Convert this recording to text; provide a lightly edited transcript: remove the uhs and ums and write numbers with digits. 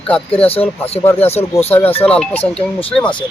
कातकरी असेल, फासेपारधी असेल, गोसावी असेल, अल्पसंख्याक मुस्लिम असेल.